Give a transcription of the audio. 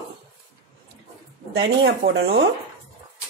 தனியா போடணும்.